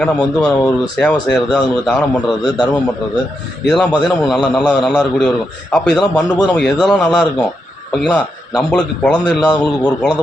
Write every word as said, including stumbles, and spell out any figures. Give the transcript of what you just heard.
நம்ம வந்து ஒரு சேவை செய்கிறது, அதுங்களுக்கு தானம் பண்ணுறது, தர்மம் பண்ணுறது, இதெல்லாம் பார்த்திங்கன்னா நம்மளுக்கு நல்லா நல்லா நல்லா இருக்கக்கூடிய இருக்கும். அப்போ இதெல்லாம் பண்ணும்போது நமக்கு எதெல்லாம் நல்லா இருக்கும், ஓகேங்களா? நம்மளுக்கு குழந்த இல்லாதவங்களுக்கு ஒரு குழந்த.